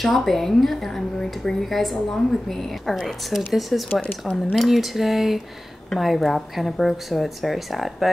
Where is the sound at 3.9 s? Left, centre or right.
Left.